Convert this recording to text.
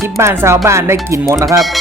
10 บ้าน 20 บ้านได้กิ๋นหมดนะครับ